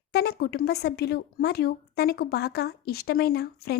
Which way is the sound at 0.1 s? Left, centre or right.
Left.